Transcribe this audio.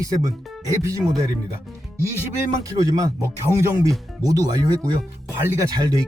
A7 LPG 모델입니다. 21만 킬로지만 뭐 경정비 모두 완료했고요. 관리가 잘 돼.